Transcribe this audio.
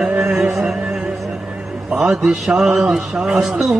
बादशाह।